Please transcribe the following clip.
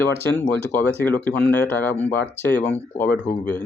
পারছেন, বলছে কবে থেকে লক্ষ্মীর ভাণ্ডারের টাকা বাড়ছে এবং কবে ঢুকবে।